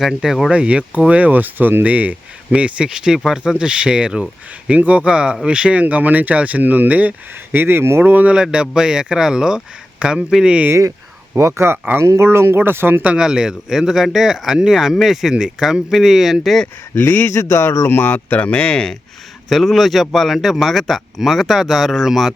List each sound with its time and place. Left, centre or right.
0.0 s speech: centre
0.5 s speech: centre
7.5 s speech: right
8.4 s speech: centre
11.3 s speech: right
13.1 s speech: centre
16.9 s speech: left
17.3 s speech: left
17.8 s speech: left; by 18.9 s centre
19.5 s speech: centre